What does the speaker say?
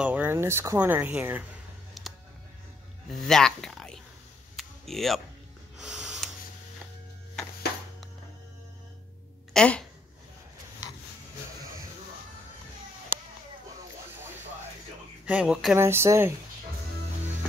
We're in this corner here. That guy. Yep. Eh. Hey, what can I say?